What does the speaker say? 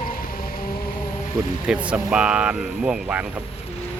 คุณเทศบาลม่วงหวานครับ